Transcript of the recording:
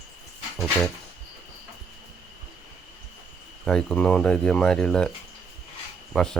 Okay, കഴിക്കുന്നതുകൊണ്ട് ഇതേമാതിരിയുള്ള ഭക്ഷണം.